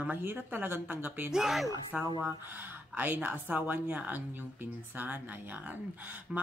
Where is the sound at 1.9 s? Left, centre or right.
Right.